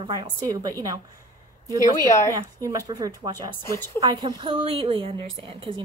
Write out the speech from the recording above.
Vinyls too, but you know, here we are. Yeah, you much prefer to watch us, which I completely understand, because, you